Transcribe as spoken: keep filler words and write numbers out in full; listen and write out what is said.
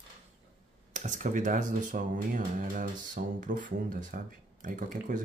As cavidades da sua unha, elas são profundas, sabe? Aí qualquer coisa.